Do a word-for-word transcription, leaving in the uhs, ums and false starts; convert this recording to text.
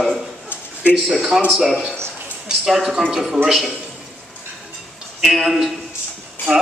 Basic concept start to come to fruition. And